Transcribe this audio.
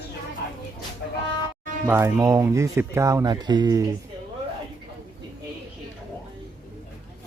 บ่ายโมง29 นาที